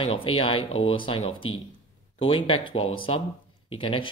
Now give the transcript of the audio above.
Of AI over sine of D. Going back to our sum, we can actually